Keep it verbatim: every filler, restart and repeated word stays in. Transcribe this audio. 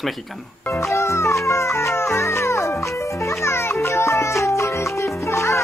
Mexicano.